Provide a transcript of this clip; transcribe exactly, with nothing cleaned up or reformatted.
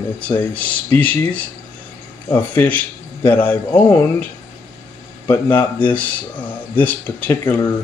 It's a species of fish that I've owned, but not this, uh, this particular.